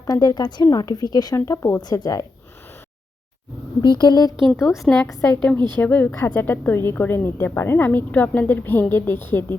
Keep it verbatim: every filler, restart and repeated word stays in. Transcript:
আপনাদের কাছে নোটিফিকেশনটা পৌঁছে যায়। বিকেলের কিন্তু স্ন্যাক্স আইটেম হিসেবে ওই খাজাটা তৈরি করে নিতে পারেন। আমি একটু আপনাদের ভেঙে দেখিয়ে দিচ্ছি।